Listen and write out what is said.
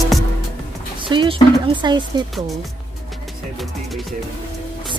So usually, ang size nito, 70 by 70.